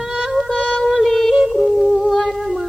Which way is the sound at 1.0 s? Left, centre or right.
Centre.